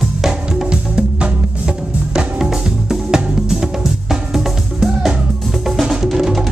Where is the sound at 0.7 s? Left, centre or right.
Right.